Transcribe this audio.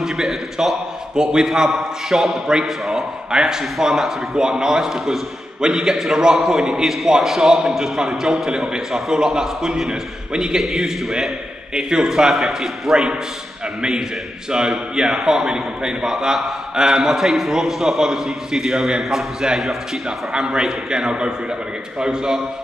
Bit at the top, but with how sharp the brakes are, I actually find that to be quite nice, because when you get to the right point, it is quite sharp and just kind of jolt a little bit. So I feel like that sponginess, when you get used to it, it feels perfect. It brakes amazing. So yeah, I can't really complain about that. I'll take you through other stuff. Obviously, you can see the OEM calipers there. You have to keep that for a handbrake. Again, I'll go through that when I get closer.